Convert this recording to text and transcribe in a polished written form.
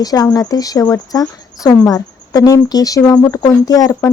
श्रावणातील शेवटचा सोमवार. तर नेमकी शिवामूठ कोणती अर्पण?